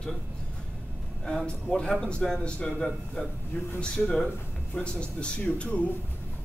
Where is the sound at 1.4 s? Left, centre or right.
Centre.